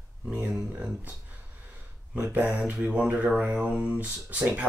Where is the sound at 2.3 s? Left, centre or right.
Centre.